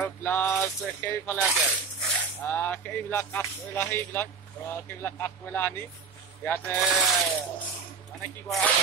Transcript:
Plus সেইফালে আছে সেইবিলাক কাঠ কয়লা, সেইবিলাক কাঠ কয়লা আনি ইয়াতে মানে কি কৰা হয়।